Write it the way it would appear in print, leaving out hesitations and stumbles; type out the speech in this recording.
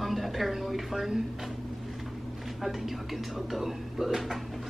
I'm that paranoid friend. I think y'all can tell though, but.